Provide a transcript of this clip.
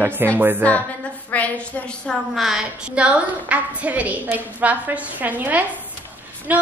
That came with it. Some in the fridge. There's so much. No activity, like rough or strenuous. No.